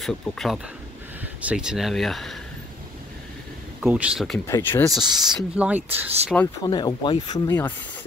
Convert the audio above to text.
Football Club seating area. Gorgeous looking picture. There's a slight slope on it away from me.